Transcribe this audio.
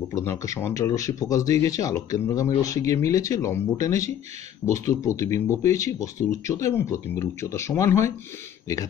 প্রধান অক্ষের সমান্তরাল রশ্মি ফোকাস দিয়ে গেছে, আলোক কেন্দ্রগামী রশ্মি গিয়ে মিলেছে, লম্ব টেনেছি, বস্তুর প্রতিবিম্ব পেয়েছি, বস্তুর উচ্চতা এবং প্রতিবিম্বের উচ্চতা সমান হয়। রেখা।